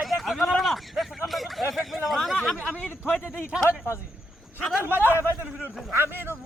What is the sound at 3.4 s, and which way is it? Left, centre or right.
Speech, centre.